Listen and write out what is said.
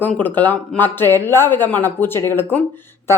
கொடுக்கலாம். மற்ற எல்லா விதமான பூச்செடிகளுக்கும்.